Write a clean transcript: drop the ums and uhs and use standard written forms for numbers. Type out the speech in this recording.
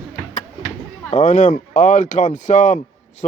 Önüm, arkam, sağım.